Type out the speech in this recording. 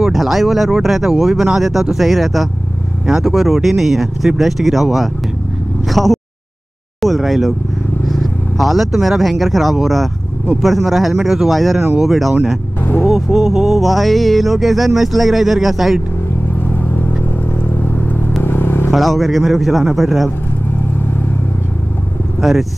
वो ढलाई वाला रोड रहता वो भी बना देता तो सही रहता। यहाँ तो कोई रोड ही नहीं है, सिर्फ डस्ट गिरा हुआ है। क्या बोल रहा है लोग। हालत तो मेरा भयंकर ख़राब हो रहा है, ऊपर से मेरा हेलमेट का जो वाइजर है ना वो भी डाउन है। ओ हो भाई, लोकेशन मस्त लग रहा है इधर का साइड। खड़ा होकर के मेरे को चलाना पड़ रहा है अब। अरे।